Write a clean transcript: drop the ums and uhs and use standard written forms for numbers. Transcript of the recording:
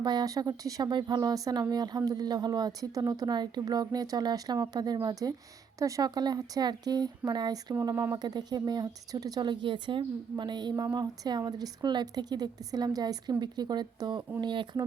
সবাই আশা করছি সবাই ভালো আছেন। আমি আলহামদুলিল্লাহ ভালো আছি। তো নতুন আরেকটি ব্লগ নিয়ে চলে আসলাম আপনাদের মাঝে। তো সকালে হচ্ছে আর কি মানে আইসক্রিমওয়ালা মামাকে দেখে মেয়ে হচ্ছে ছুটে চলে গিয়েছে। মানে এই মামা হচ্ছে আমাদের স্কুল লাইফ থেকেই দেখতেছিলাম যে আইসক্রিম বিক্রি করে, তো উনি এখনও।